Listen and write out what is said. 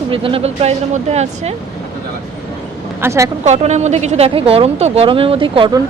খুব রিজনেবল প্রাইসের মধ্যে আছে। আচ্ছা, এখন কটনের মধ্যে কিছু দেখাই। গরম তো, গরমের মধ্যে কটন।